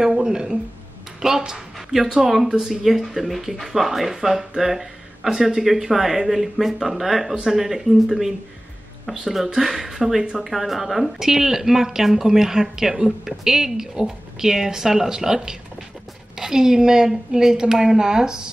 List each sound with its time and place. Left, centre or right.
0.0 s speech: centre
1.4 s a sound: centre
2.2 s speech: centre
9.6 s speech: centre